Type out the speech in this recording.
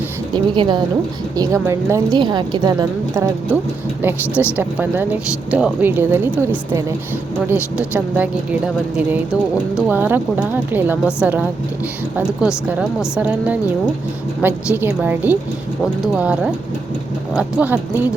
ನಿಮಗೆ ನಾನು ಈಗ ಮಣ್ಣಲ್ಲಿ ಹಾಕಿದ ನಂತರದ್ದು ನೆಕ್ಸ್ಟ್ ಸ್ಟೆಪ್ಪನ್ನು ನೆಕ್ಸ್ಟ್ ವಿಡಿಯೋದಲ್ಲಿ ತೋರಿಸ್ತೇನೆ. ನೋಡಿ ಎಷ್ಟು ಚೆಂದಾಗಿ ಗಿಡ ಬಂದಿದೆ. ಇದು ಒಂದು ವಾರ ಕೂಡ ಹಾಕಲಿಲ್ಲ ಮೊಸರು ಹಾಕಿ. ಅದಕ್ಕೋಸ್ಕರ ಮೊಸರನ್ನು ನೀವು ಮಜ್ಜಿಗೆ ಮಾಡಿ ಒಂದು ವಾರ ಅಥವಾ 15.